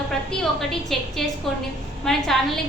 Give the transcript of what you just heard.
ప్రతి ఒక్కటి చెక్ చేసుకోండి. మన ఛానల్ని.